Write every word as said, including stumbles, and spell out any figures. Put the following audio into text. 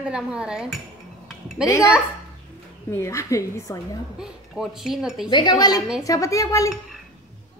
Le vamos a dar a él. Vení, dos. Mira, hizo allá. Cochino, te hiciste. Venga, Wally. Zapatilla, Wally.